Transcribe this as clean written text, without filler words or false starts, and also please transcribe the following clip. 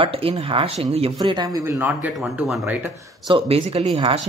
But in hashing, every time we will not get 1 to 1, right? So basically hashing